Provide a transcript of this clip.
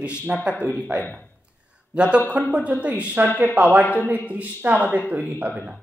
তৃষ্ণাটা তৈরি হয় না, যতক্ষণ পর্যন্ত ঈশ্বরকে পাওয়ার জন্য তৃষ্ণা আমাদের তৈরি হবে না।